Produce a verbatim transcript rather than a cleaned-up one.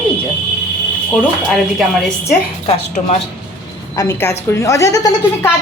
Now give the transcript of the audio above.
করুক। আর এদিকে আমার এসছে কাস্টমার, আমি কাজ করিনি। অজয়দা, তাহলে তুমি কাজ।